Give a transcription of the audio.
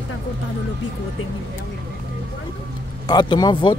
Están cortando los bigotes, mira. Ah, toman fotos.